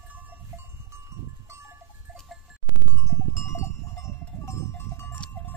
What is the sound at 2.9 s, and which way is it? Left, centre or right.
Goat, left.